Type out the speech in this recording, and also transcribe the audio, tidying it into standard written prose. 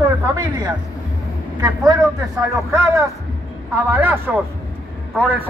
De familias que fueron desalojadas a balazos por el